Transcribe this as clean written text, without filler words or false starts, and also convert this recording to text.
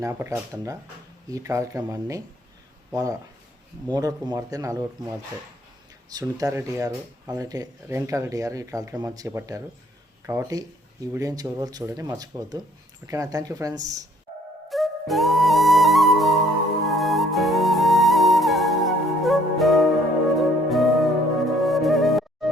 జ్ఞాపకార్థంగా ఈ కార్యక్రమాన్ని వాళ్ళ మూడో కుమార్తె, నాలుగో కుమార్తె సునీతారెడ్డి గారు, అలాగే రేణుకారెడ్డి గారు ఈ కార్యక్రమాన్ని చేపట్టారు. కాబట్టి ఈ వీడియోని చివరి వరకు చూడండి, మర్చిపోవద్దు. ఓకేనా? Thank you friends.